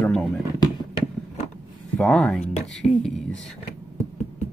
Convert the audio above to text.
Moment. Fine, jeez.